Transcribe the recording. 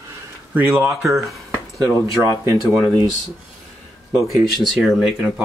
Relocker that'll drop into one of these locations here and make an